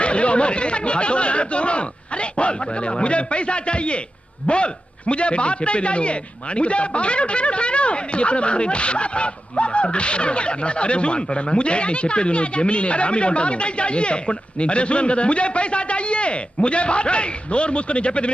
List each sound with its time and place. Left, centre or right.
0.0 s a man's voice: left